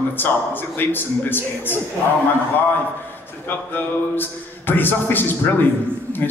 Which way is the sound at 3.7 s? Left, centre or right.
Left.